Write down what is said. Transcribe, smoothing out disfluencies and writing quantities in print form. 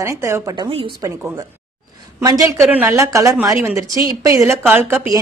தரேன், தேவைப்பட்டவங்க யூஸ் பண்ணிக்கோங்க. மஞ்சள் கரு நல்லா கலர் மாறி வந்துருச்சு. இப்போ இதில் 1/4 கப்.